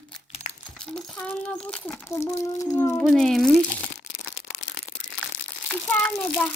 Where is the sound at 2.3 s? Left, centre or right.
Left.